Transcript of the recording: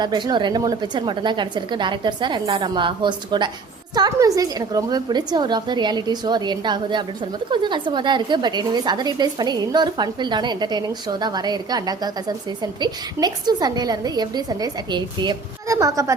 Celebration ஒரு ரெண்டு மூணு பிக்சர் மட்டும் தான் கிடச்சிருக்கு. Director sir and நம்ம ஹோஸ்ட் கூட. ஸ்டார்ட் மியூசிக் எனக்கு ரொம்பவே பிடிச்ச ஒரு of the reality show. அது எண்ட் ஆகுது அப்படின்னு சொல்லும்போது கொஞ்சம் கஷ்டமாக தான் இருக்குது. பட் எனிவேஸ், அதை ரீப்ளேஸ் பண்ணி இன்னொரு ஃபன் ஃபீல்டான என்டர்டெய்னிங் ஷோ தான் வர இருக்கு. அண்டாக்கா கசம் சீசன் 3 நெக்ஸ்ட் சண்டேல இருந்து every Sundays at 8 PM. அதை மாக்கா.